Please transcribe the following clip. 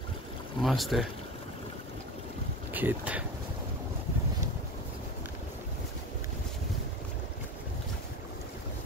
मस्त है खेत।